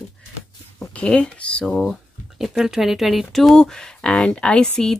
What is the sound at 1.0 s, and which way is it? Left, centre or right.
Speech, left.